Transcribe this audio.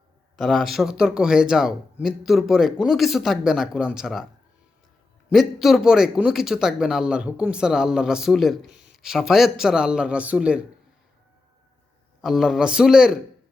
তারা সতর্ক হয়ে যাও, মৃত্যুর পরে কোনো কিছু থাকবে না কোরআন ছাড়া। মৃত্যুর পরে কোনো কিছু থাকবে না আল্লাহর হুকুম ছাড়া, আল্লাহর রাসূলের সাফায়াত ছাড়া, আল্লাহর রাসূলের।